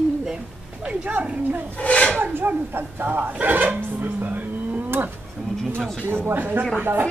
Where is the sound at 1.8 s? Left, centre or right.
Left.